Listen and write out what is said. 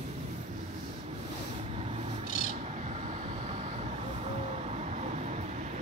(no speech)